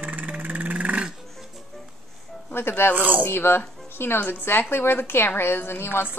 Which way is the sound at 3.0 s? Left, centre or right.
Right.